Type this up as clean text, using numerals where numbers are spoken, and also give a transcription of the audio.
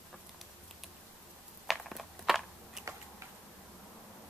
(no speech)